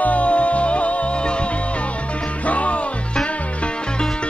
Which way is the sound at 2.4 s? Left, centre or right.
Left.